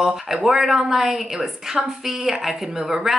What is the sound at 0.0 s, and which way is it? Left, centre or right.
A woman's voice, centre.